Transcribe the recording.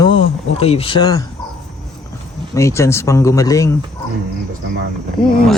Oh, okay siya. May chance pang gumaling. Basta maano.